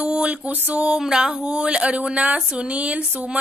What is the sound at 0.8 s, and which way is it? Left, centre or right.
A woman's voice, centre.